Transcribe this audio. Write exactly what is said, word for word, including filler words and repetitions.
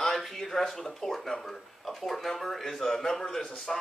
I P address with a port number. A port number is a number that is assigned.